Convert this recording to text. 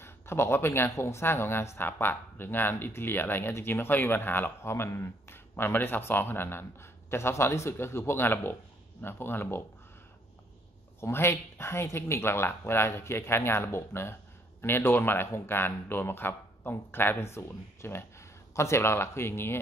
ถ้าบอกว่าเป็นงานโครงสร้างกับงานสถาปัตย์หรืองาน interior อะไรเงี้ยจริงๆไม่ค่อยมีปัญหาหรอกเพราะมันไม่ได้ซับซ้อนขนาดนั้น จะซับซ้อนที่สุดก็คือพวกงานระบบนะพวกงานระบบ ผมให้เทคนิคหลักๆ เวลาจะเคลียร์ clash งานระบบนะ อันนี้โดนมาหลายโครงการโดนบังคับต้อง clash เป็นศูนย์ใช่ไหม concept หลักๆคืออย่างนี้